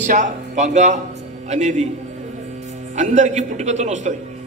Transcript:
పగ అనేది అందరికీ పుట్టుకతో వస్తుంది.